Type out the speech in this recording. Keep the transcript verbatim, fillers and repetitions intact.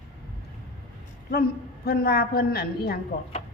แล้วเพิ่นว่าเพิ่นอันอีหยังก่อ